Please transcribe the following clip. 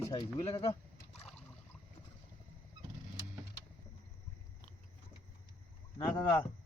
Size, বুঝলে কাকা? না কাকা।